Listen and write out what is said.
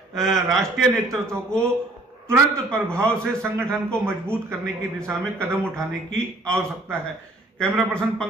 राष्ट्रीय नेतृत्व को तुरंत प्रभाव से संगठन को मजबूत करने की दिशा में कदम उठाने की आवश्यकता है। Camera person.